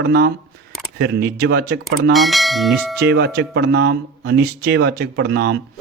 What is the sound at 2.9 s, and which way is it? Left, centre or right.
Speech, right.